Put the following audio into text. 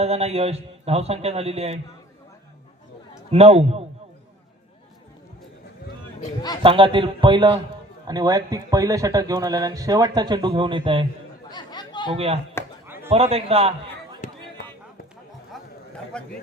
यश. धावसंख्या झालेली आहे 9. संघातील पहिलं आणि वैयक्तिक पहिलं षटक घेऊन आलेलं आणि शेवटचा चेंडू घेऊन येत आहे. बघूया परत एकदा.